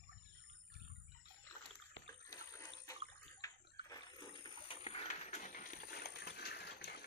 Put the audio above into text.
(no speech)